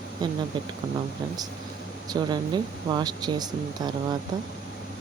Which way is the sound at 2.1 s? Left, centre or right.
Centre.